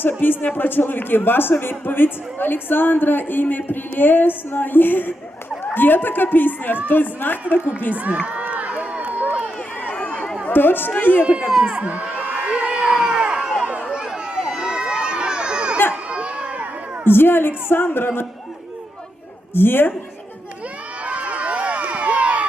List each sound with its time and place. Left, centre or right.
0.4 s a woman's voice: left
7.9 s speech: right
8.2 s crowd: right
9.0 s run: right
9.9 s run: left
10.5 s a woman's voice: left
11.2 s speech: right
11.6 s crowd: right
12.9 s crowd: centre
13.8 s run: centre
16.0 s a sound: right
17.1 s a woman's voice: left
19.5 s a woman's voice: left
21.0 s run: right